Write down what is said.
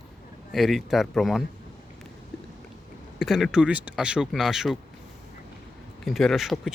এরই তার প্রমাণ। এখানে ট্যুরিস্ট আসুক না আসুক, কিন্তু এরা সব কিছু।